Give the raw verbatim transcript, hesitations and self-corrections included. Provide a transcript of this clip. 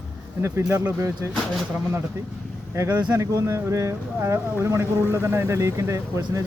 ഇതിന്റെ ഫില്ലറിൽ ഉപയോഗിച്ച് അതിന്റെ ശ്രമം നടത്തി. ഏകദേശം എനിക്ക് തോന്നുന്നു ഒരു ആ, ഒരു മണിക്കൂറിനുള്ളിൽ തന്നെ അതിന്റെ ലീക്കിന്റെ പെർസെൻറ്റേജ്.